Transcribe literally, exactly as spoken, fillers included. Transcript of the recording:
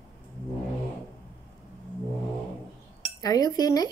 Are you finished?